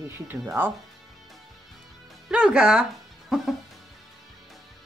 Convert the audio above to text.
Je ziet hem wel. Leuk hè?